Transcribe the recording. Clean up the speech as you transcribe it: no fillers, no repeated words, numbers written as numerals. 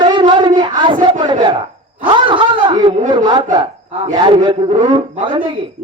ನೋಡಿ ನೀ ಆಸೆ ಪಡಬೇಡ. ಹೌದ್ ಹೌದ. ಈ ಮೂರು ಮಾತ ಯಾರು ಹೇಳ್ತಿದ್ರು? ಮಗನಿಗೆ.